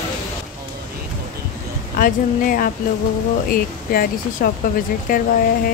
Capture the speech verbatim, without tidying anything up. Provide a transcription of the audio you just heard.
आज हमने आप लोगों को एक प्यारी सी शॉप का विज़िट करवाया है।